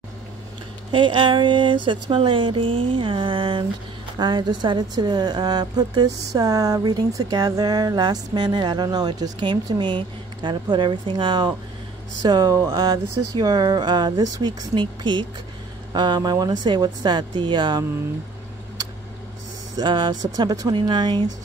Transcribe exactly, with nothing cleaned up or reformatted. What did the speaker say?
Hey Aries, it's Malady, and I decided to uh, put this uh, reading together last minute. I don't know, it just came to me. Gotta put everything out. So uh, this is your uh, this week's sneak peek. Um, I wanna say, what's that? The um, uh, September twenty-ninth.